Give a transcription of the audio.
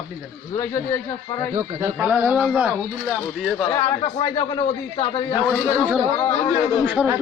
আরেকটা করাই দাও কেন ওদিক তাড়াতাড়ি।